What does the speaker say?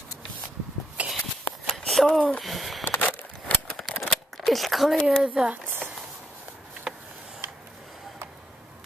Okay. So it's clear that.